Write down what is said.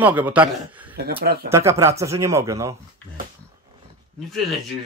Mogę, bo tak, Taka praca. Taka praca, że nie mogę, no. Nie przyznaj się.